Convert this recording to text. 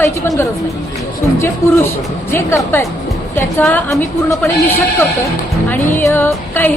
करायची पण गरज नाही. तुमचे पुरुष जे करतायत त्याचा आम्ही पूर्णपणे निषेध करतोय आणि काही.